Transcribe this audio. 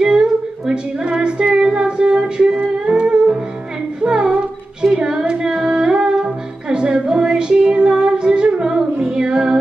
Do when she lost her love so true? And Flo, she don't know, 'cause the boy she loves is a Romeo.